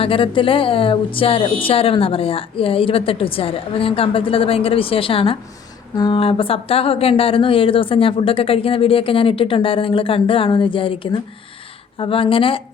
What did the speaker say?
മകരത്തിലെ ഉച്ചാരം എന്നാണ് പറയുക, 28 ഉച്ചാരം. അപ്പോൾ ഞങ്ങൾക്ക് അമ്പലത്തിലത് ഭയങ്കര വിശേഷമാണ്. അപ്പോൾ സപ്താഹമൊക്കെ ഉണ്ടായിരുന്നു. 7 ദിവസം ഞാൻ ഫുഡൊക്കെ കഴിക്കുന്ന വീഡിയോ ഒക്കെ ഞാൻ ഇട്ടിട്ടുണ്ടായിരുന്നു, നിങ്ങൾ കണ്ടു കാണുമെന്ന് വിചാരിക്കുന്നു. അപ്പോൾ അങ്ങനെ.